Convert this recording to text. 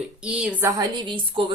І взагалі військових.